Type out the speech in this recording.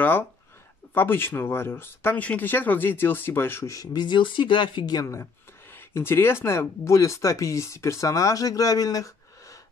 В обычную Warriors. Там ничего не отличается, вот здесь DLC большущий. Без DLC игра офигенная. Интересная, более 150 персонажей играбельных.